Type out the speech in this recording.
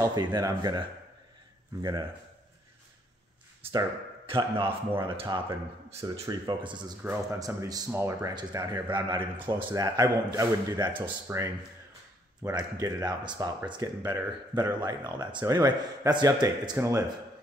Healthy, then I'm gonna start cutting off more on the top, and so the tree focuses its growth on some of these smaller branches down here, but I'm not even close to that. I wouldn't do that till spring when I can get it out in a spot where it's getting better light and all that. So anyway, that's the update. It's gonna live.